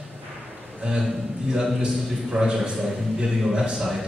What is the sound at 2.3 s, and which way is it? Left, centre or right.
A man's voice, centre.